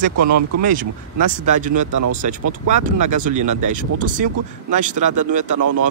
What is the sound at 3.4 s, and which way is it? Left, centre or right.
Speech, right.